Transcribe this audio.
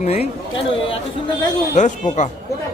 নেই। কেন এত সুন্দর বেগুন? বেশ পোকা।